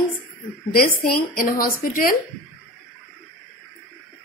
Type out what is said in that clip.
This thing in a hospital.